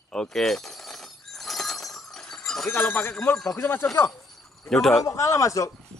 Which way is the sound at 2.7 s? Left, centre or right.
Left.